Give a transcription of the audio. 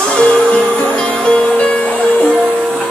(no speech)